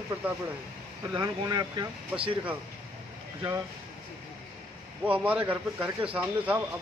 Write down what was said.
प्रतापगढ़ है। प्रधान कौन है आपके यहाँ? बशीर खान। अच्छा, वो हमारे घर के सामने साहब।